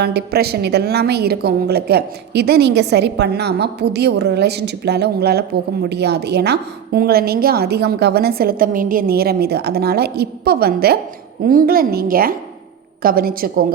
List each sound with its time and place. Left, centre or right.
0.0 s a woman's voice: right